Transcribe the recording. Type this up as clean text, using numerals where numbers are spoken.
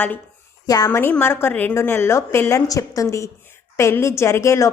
యామని మరొక 2 నెలల్లో పెళ్ళని చెప్తుంది. పెళ్ళి జరిగే.